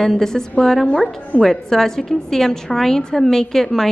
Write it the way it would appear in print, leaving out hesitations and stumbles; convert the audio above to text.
And this is what I'm working with. So as you can see, I'm trying to make it my